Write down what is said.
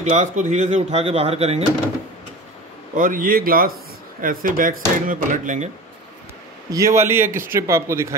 Glass को धीरे से उठा के बाहर करेंगे और ये ग्लास ऐसे बैक साइड में पलट लेंगे। ये वाली एक स्ट्रिप आपको दिखाई।